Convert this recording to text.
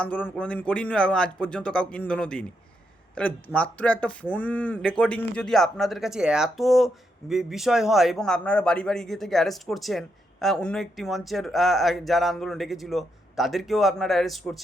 আন্দোলন কোনোদিন করিনি এবং আজ পর্যন্ত কাউকে ইন্ধনও দিইনি। তাহলে মাত্র একটা ফোন রেকর্ডিং যদি আপনাদের কাছে এত বিষয় হয় এবং আপনারা বাড়ি বাড়ি গিয়ে থেকে অ্যারেস্ট করছেন, অন্য একটি মঞ্চের যারা আন্দোলন ডেকেছিল তাদেরকেও আপনারা অ্যারেস্ট করছেন।